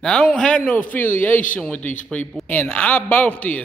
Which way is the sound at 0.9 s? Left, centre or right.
Left.